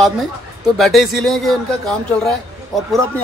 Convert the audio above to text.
बाद में तो बैठे इसीलिए कि इनका काम चल रहा है और पूरा अपनी।